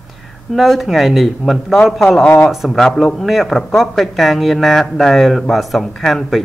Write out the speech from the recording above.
នៅថ្ងៃនេះមិនផ្ដល់ផលល្អសម្រាប់លោកអ្នកប្រកបកិច្ចការងារណាដែលបើសំខាន់ពេក។